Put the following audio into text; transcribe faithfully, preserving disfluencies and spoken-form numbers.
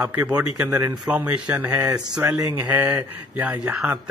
आपके बॉडी के अंदर इन्फ्लामेशन है, स्वेलिंग है, या यहाँ।